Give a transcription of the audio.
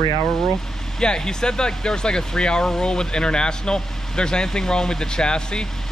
3-hour rule? Yeah, he said like there's like a 3-hour rule with International. If there's anything wrong with the chassis,